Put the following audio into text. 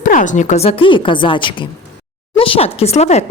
Справжні козаки і козачки. Нащадки славетних.